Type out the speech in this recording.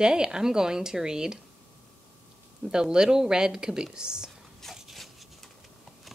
Today I'm going to read The Little Red Caboose.